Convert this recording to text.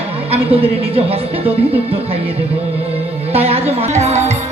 আমি তোদের নিজ হস্তে দধি দুগ্ধ খাইয়ে দেব। তাই আজ মা।